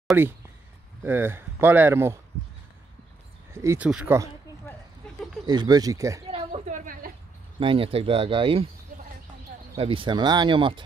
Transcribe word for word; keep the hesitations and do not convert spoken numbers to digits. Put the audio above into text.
Ali, Palermo, Icuska és Bözsike. Menjetek, drágáim! Leviszem lányomat.